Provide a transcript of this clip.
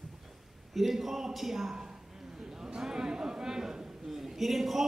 He didn't call T.I. He didn't call.